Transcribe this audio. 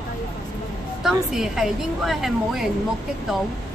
當時係應該係冇人目擊到。